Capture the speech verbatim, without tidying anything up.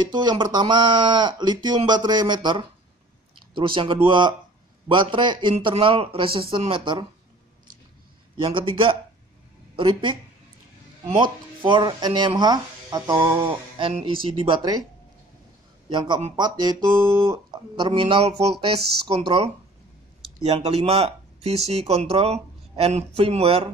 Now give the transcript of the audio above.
Itu yang pertama lithium baterai meter, terus yang kedua baterai internal resistance meter, yang ketiga repeat mode for N I M H atau N I C D baterai, yang keempat yaitu terminal voltage control, yang kelima P C control and firmware.